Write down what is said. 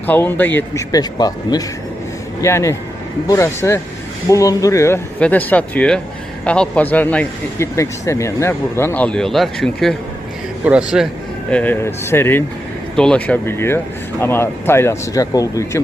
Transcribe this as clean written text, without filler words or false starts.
Kavun da 75 bahtmış. Yani burası bulunduruyor ve de satıyor. Halk pazarına gitmek istemeyenler buradan alıyorlar. Çünkü burası serin, dolaşabiliyor. Ama Tayland sıcak olduğu için.